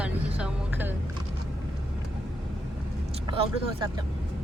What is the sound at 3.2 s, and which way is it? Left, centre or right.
Speech, right.